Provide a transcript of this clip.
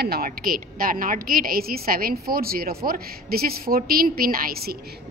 NOT gate. The NOT gate IC 7404. This is 14 pin IC.